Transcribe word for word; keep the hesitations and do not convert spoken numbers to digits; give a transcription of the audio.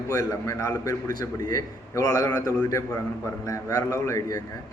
இல்லாமல் நாலு பேர் பிடிச்சபடியே எவ்வளோ அழகாக நிலத்தை உழுதுகிட்டே போகிறாங்கன்னு பாருங்களேன். வேறு லெவல் ஐடியாங்க.